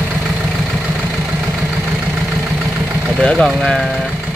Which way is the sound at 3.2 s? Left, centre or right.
Centre.